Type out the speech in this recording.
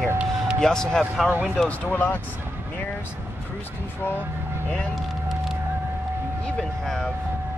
Here. You also have power windows, door locks, mirrors, cruise control, and you even have